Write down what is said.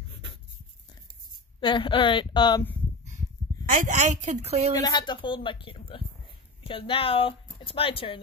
There, alright, I could clearly... I'm gonna have to hold my camera. Because now it's my turn.